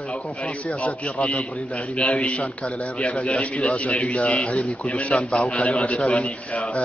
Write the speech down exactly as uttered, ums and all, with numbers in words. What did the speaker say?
کۆنفرانسی ئازادی ڕادەربڕین لە هەرێمی کوردستان کە لەلایەن ڕێکخراوی ئاشتی و ئازادی لە هەرێمی کوردستان بە هاوکاری ڕێکخراوی.